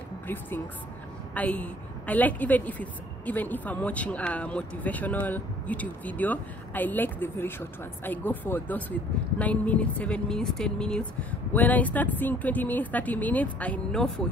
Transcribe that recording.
Brief things. I like, even if I'm watching a motivational YouTube video, I like the very short ones. I go for those with 9 minutes, 7 minutes, 10 minutes. When I start seeing 20 minutes, 30 minutes, I know for